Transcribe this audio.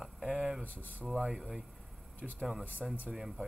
Ever so slightly, just down the centre of the Empire.